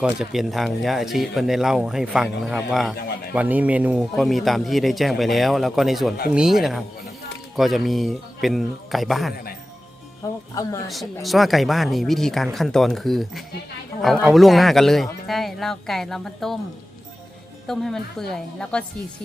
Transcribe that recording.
ก็จะเป็นทางยะอาชิเพิ่นได้เล่าให้ฟังนะครับว่าวันนี้เมนูก็มีตามที่ได้แจ้งไปแล้ว แล้วก็ในส่วนพรุ่งนี้นะครับ ก็จะมีเป็นไก่บ้าน เขาเอามา ซว่าไก่บ้านนี่วิธีการขั้นตอนคือ เอาล่วงหน้ากันเลย ใช่เราไก่เรามาต้ม ต้มให้มันเปื่อย แล้วก็ฉีก